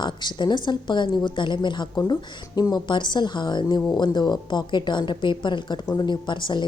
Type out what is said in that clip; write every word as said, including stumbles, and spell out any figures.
ಅಕ್ಷತೆನ ಸ್ವಲ್ಪ ನೀವು ತಲೆ ಮೇಲೆ ಹಾಕ್ಕೊಂಡು ನಿಮ್ಮ ಪರ್ಸಲ್ಲಿ ಹಾ ನೀವು ಒಂದು ಪಾಕೆಟ್ ಅಂದರೆ ಪೇಪರಲ್ಲಿ ಕಟ್ಕೊಂಡು ನೀವು ಪರ್ಸಲ್ಲಿ.